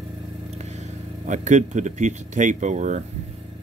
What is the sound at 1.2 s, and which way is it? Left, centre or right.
Speech, right.